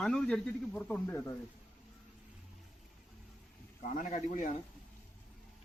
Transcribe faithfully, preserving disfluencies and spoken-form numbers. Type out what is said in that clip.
നാനൂറ് ചെടിച്ചട്ടിക്ക് പുറത്തുണ്ട് കേട്ടോ ഇത്. കാണാനൊക്കെ അടിപൊളിയാണ്.